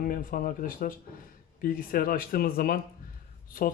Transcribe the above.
Falan arkadaşlar. Bilgisayarı açtığımız zaman sol.